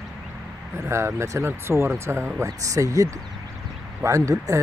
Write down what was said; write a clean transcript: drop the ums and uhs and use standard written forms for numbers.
راه مثلا تصور انت واحد السيد وعنده.